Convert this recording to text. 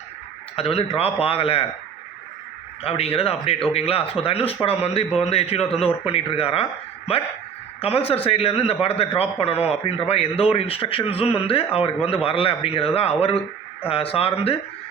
அது வந்து ட்ராப் ஆகலை அப்படிங்கிறது அப்டேட், ஓகேங்களா? ஸோ தனுஷ் படம் வந்து இப்போ வந்து ஹெச் வினோத் வந்து ஒர்க் பண்ணிட்டு இருக்காராம். பட் கமல் சார் சைட்லேருந்து இந்த படத்தை ட்ராப் பண்ணணும் அப்படின்ற மாதிரி எந்த ஒரு இன்ஸ்ட்ரக்ஷன்ஸும் வந்து அவருக்கு வந்து வரல அப்படிங்கிறது தான் அவர் சார்ந்து.